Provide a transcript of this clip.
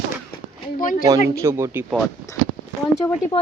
পঞ্চবটী পথ। পঞ্চবটী।